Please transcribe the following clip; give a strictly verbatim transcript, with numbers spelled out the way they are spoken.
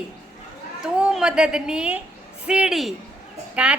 તું મદદની સીડી. કાં.